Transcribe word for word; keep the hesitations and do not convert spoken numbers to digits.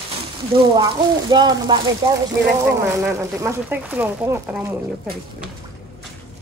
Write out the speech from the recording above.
Duh, aku yo numpak sepeda wis. Milih sing mana nanti? Maksudnya iki lho, kok ngetera munyu bar iki.